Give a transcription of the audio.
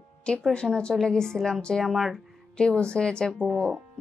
ডিপ্রেশনে চলে গেছিলাম যে আমার ডিভোর্স হয়ে যাব।